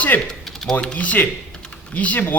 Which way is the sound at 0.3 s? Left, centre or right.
Centre.